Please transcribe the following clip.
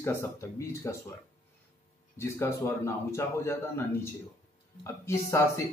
का सप्तक, बीच का स्वर, जिसका स्वर ना ऊंचा हो जाता ना नीचे हो। अब इस सा से